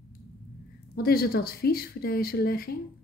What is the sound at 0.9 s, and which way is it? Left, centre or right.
Speech, left.